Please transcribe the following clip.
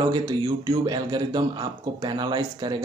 तो YouTube algorithm आपको penalise करेगा।